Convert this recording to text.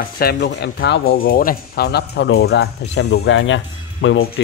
Xem luôn, em tháo vỏ gỗ này, tháo nắp, tháo đồ ra thì xem ruột gan nha. 11 triệu.